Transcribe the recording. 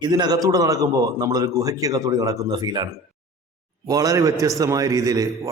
ഇതിനകത്തൂടെ നടക്കുമ്പോൾ നമ്മളൊരു ഗുഹയ്ക്കകത്തൂടെ നടക്കുന്ന ഫീലാണ്. വളരെ വ്യത്യസ്തമായ രീതിയിൽ.